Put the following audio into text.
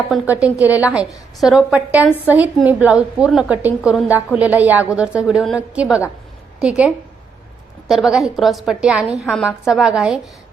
आपण कटिंग केलेला आहे. सर्व पट्ट्यांसहित मी ब्लाऊज पूर्ण कटिंग करून दाखवलेला आहे. या अगोदरचा व्हिडिओ नक्की बघा, ठीक आहे. तर बघा, ही क्रॉस पट्टी आणि हा मागचा भाग आहे.